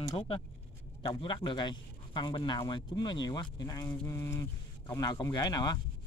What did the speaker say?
Thuốc á, trồng xuống đất được rồi, phân bên nào mà chúng nó nhiều á thì nó ăn cộng nào cộng rễ nào á.